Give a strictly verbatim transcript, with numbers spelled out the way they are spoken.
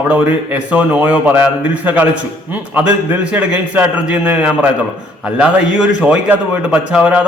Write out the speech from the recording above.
അവിടെ ഒരു എസോ നോയോ പറയാതെ ദിൽഷ കളിച്ചു. ഉം, അത് ദിൽഷയുടെ ഗെയിം സ്ട്രാറ്റജി എന്നേ ഞാൻ പറയത്തുള്ളൂ. അല്ലാതെ ഈ ഒരു ഷോയ്ക്കകത്ത് പോയിട്ട് പച്ചാവരാതെ.